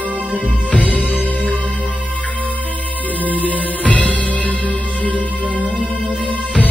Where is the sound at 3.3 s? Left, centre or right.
Left.